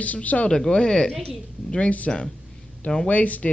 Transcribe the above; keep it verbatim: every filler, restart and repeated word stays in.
Some soda. Go ahead. Drink some. Don't waste it.